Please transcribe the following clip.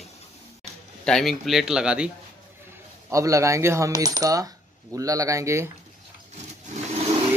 Timing plate लगा दी। अब लगाएंगे हम इसका गुल्ला लगाएंगे।